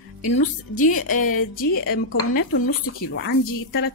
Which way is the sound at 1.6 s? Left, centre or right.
Left.